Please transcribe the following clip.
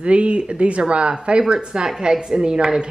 These are my favorite snack cakes in the United